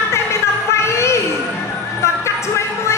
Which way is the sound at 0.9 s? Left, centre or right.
Left.